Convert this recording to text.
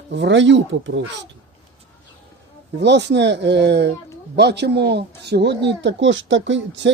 В раю попросту. І, власне, бачимо сьогодні також такий, цей.